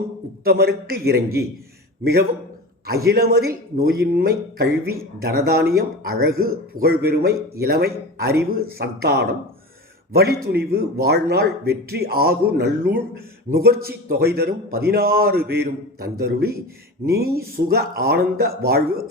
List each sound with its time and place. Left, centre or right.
0.4 s speech: right
2.8 s a man's voice: right